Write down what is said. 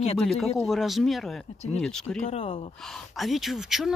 Нет, были, какого размера? Это Нет, скорее. Кораллов. А ведь в Черном